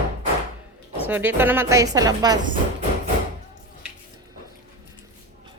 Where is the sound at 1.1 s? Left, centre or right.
Centre.